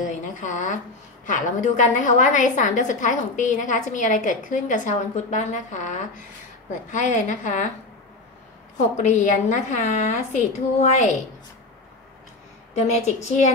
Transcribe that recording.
ยนะคะค่ะเรามาดูกันนะคะว่าใน3เดือนสุดท้ายของปีนะคะ จะมีอะไรเกิดขึ้นกับชาววันพุธบ้างนะคะ เปิดไพ่เลยนะคะ6เหรียญนะคะ4ถ้วย The Magician.